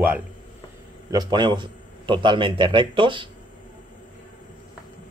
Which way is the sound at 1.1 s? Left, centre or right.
Centre.